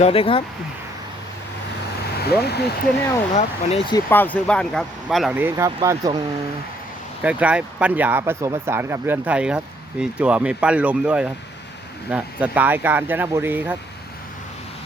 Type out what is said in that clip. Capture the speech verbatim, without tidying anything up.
สวัสดีครับ หลวงจี Channel ครับ วันนี้ชี้เป้าซื้อบ้านครับ บ้านหลังนี้ครับ บ้านทรง คล้ายๆ ปั้นหยาผสมผสานกับเรือนไทยครับ มีจั่วมีปั้นลมด้วยครับ นะสไตล์กาญจนบุรีครับ